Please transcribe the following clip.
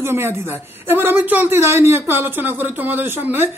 দীর্ঘমেয়াদী দায়। এবার আমি চলতি দায় নিয়ে একটু আলোচনা করি তোমাদের সামনে।